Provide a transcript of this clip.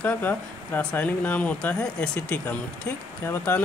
का रासायनिक नाम होता है एसिटिक अम्ल। ठीक, क्या बताना?